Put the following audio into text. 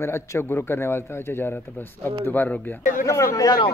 मेरा अच्छा ग्रो करने वाला था, अच्छा जा रहा था, बस अब दोबारा रुक गया।